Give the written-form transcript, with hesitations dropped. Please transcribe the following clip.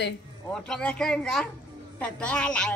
Otra vez que venga, te la.